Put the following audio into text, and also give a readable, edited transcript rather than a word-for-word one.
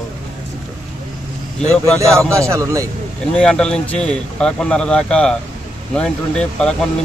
GO ప్రకారం అవకాశాలు ఉన్నాయి. 8 గంటల నుంచి 11:30 దాకా నో ఎంట్రీ ఉండి 11.